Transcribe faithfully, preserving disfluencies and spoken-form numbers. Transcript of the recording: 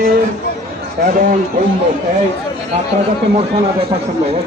এবং বোম্ব এই আপনারা যাতে মরছা না দেয় পারছেন ভাই।